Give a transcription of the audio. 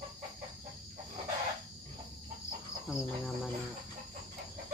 Ang mga manok.